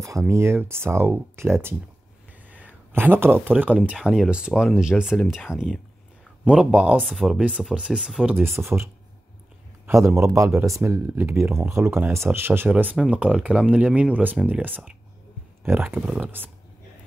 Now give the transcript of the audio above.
صفحة 139. رح نقرأ الطريقة الامتحانية للسؤال من الجلسة الامتحانية. مربع A0 B0 C0 D0، هذا المربع بالرسمة الكبيرة هون، خلوكم على يسار الشاشة الرسمة، بنقرأ الكلام من اليمين والرسمة من اليسار. هي رح كبر الرسمة.